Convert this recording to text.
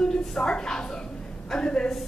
Included sarcasm under this.